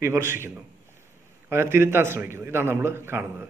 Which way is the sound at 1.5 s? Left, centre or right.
Right.